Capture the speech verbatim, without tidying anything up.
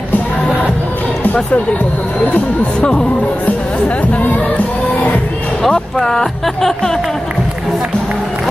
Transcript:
Посмотри, как он пританцовывает. Опа!